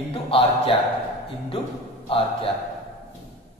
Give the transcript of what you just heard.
Into r cap into r cap.